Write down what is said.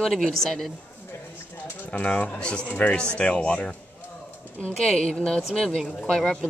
What have you decided? I don't know. It's just very stale water. Okay, even though it's moving quite rapidly.